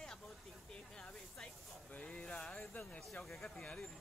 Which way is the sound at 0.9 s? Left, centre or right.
Centre.